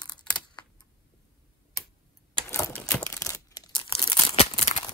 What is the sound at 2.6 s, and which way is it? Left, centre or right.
Crumpling, centre.